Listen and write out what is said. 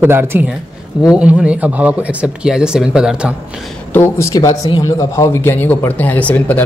पदार्थी हैं वो उन्होंने अभाव को एक्सेप्ट किया as a seven पदार्थ। तो उसके बाद से ही हम लोग अभाव विज्ञानियों को पढ़ते हैं as a seven.